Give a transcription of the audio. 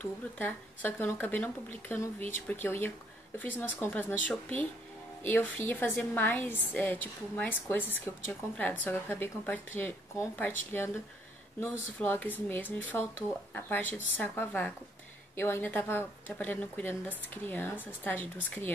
Outubro, tá? Só que eu não acabei não publicando o vídeo, porque eu fiz umas compras na Shopee e eu ia fazer mais, tipo, mais coisas que eu tinha comprado. Só que eu acabei compartilhando nos vlogs mesmo e faltou a parte do saco a vácuo. Eu ainda tava trabalhando, cuidando das crianças, tá? De duas crianças.